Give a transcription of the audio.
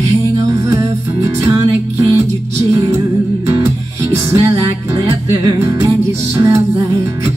Hangover from your tonic and your gin. You smell like leather and you smell like.